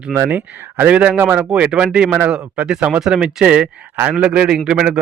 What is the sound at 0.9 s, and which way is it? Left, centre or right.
Speech, right.